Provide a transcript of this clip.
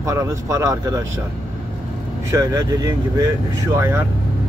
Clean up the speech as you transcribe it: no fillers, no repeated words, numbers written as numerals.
Paranız para arkadaşlar. Şöyle dediğim gibi şu ayar.